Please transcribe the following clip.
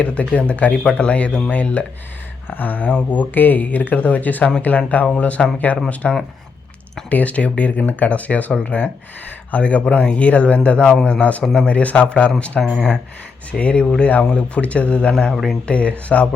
அந்த கறிப்பட்டெல்லாம் எதுவுமே இல்லை. ஓகே, இருக்கிறத வச்சு சமைக்கலான்ட்டு அவங்களும் சமைக்க ஆரம்பிச்சிட்டாங்க. டேஸ்ட்டு எப்படி இருக்குன்னு கடைசியாக சொல்கிறேன். அதுக்கப்புறம் ஈரல் வெந்ததும் அவங்க நான் சொன்ன மாதிரியே சாப்பிட ஆரம்பிச்சிட்டாங்கங்க. சரி விடு, அவங்களுக்கு பிடிச்சது தானே அப்படின்ட்டு சாப்பிட.